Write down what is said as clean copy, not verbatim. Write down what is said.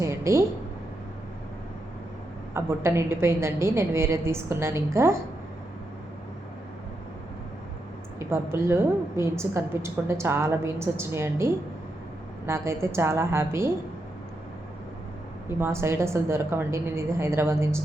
చేయండి. ఆ బుట్ట నిండిపోయిందండి, నేను వేరే తీసుకున్నాను. ఇంకా ఈ పర్పుల్ బీన్స్ కనిపించకుండా చాలా బీన్స్ వచ్చినాయండి. నాకైతే చాలా హ్యాపీ. ఈ మా సైడ్ అసలు దొరకవండి. నేను ఇది హైదరాబాద్ నుంచి.